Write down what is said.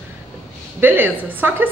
Beleza, só que